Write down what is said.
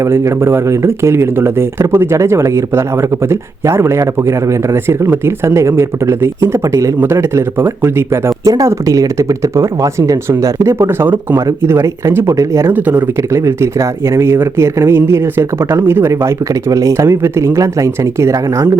இடம்பெறுவார்கள் என்று கேள்வி எழுந்துள்ளது. தற்போது ஜடேஜா விலகி இருப்பதால் அவருக்கு பதில் யார் விளையாடப் போகிறார்கள் என்ற ரசிகர்கள் மத்தியில் சந்தேகம் ஏற்பட்டுள்ளது. இந்த பட்டியலில் முதலிடத்தில் இருப்பவர் குல்தீப் யாதவ். இரண்டாவது பட்டியலில் இடத்தை பிடித்திருப்பவர் வாஷிங்டன் சுந்தர். இதேபோன்று சௌரப் குமாரும் இதுவரை ரஞ்சி போட்டியில் 290 விக்கெட்டுகளை வீழ்த்தியிருக்கிறார். எனவே இவருக்கு ஏற்கனவே இந்திய அணியில் சேர்க்கப்பட்டாலும் இதுவரை வாய்ப்பு கிடைக்கவில்லை. சமீபத்தில் இங்கிலாந்து லயன்ஸ் அணிக்கு எதிராக 4